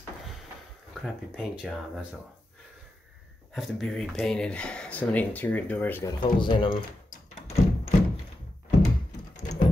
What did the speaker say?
Crappy paint job, that's all. Have to be repainted. Some of the interior doors got holes in them.